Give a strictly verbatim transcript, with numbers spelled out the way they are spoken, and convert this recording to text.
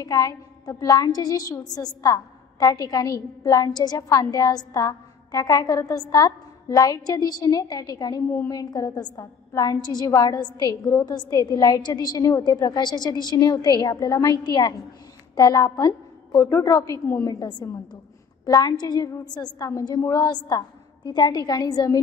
काय तर प्लांटचे जे शूट्स असतात, त्या ठिकाणी प्लांटच्या ज्या फांद्या असतात, त्या काय करत असतात? लाईटच्या दिशेने त्या ठिकाणी मुवमेंट करत असतात. प्लांटची जी वाढ असते, ग्रोथ असते, ती लाईटच्या दिशेने होते, प्रकाशाच्या दिशेने होते, हे आपल्याला माहिती आहे. त्याला आपण फोटोट्रॉपिक मुवमेंट असे म्हणतो. प्लांटचे जे रूट्स असतात, म्हणजे मुळं असतात, ती त्या ठिकाणी जमीन.